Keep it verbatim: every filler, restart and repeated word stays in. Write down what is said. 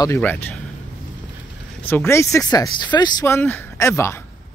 Red. So great success, first one ever.